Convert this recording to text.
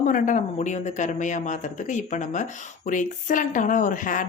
பர்மனெண்ட்டாக நம்ம முடி வந்து கருமையாக மாற்றுறதுக்கு இப்போ நம்ம ஒரு எக்ஸலண்ட்டான ஒரு ஹேர்.